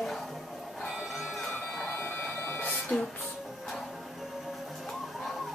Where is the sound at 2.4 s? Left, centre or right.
Left.